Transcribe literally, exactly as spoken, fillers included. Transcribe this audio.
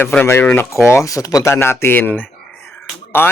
Siyempre, mayroon ako. So, punta natin.